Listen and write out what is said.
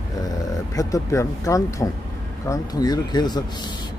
페트병, 깡통 이렇게 해서.